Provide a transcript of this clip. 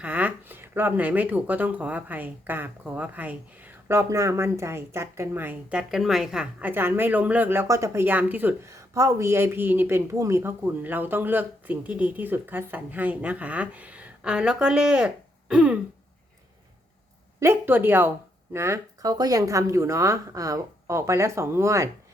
คะ รอบไหนไม่ถูกก็ต้องขออภัยกราบขออภัย รอบหน้ามั่นใจจัดกันใหม่ จัดกันใหม่ค่ะ อาจารย์ไม่ล้มเลิกแล้วก็จะพยายามที่สุด เพราะ VIP นี่เป็นผู้มีพระคุณ เราต้องเลือกสิ่งที่ดีที่สุดคัดสรรให้นะคะ แล้วก็เลขตัวเดียวนะเขาก็ยังทำอยู่เนาะ ออกไปแล้ว2 งวด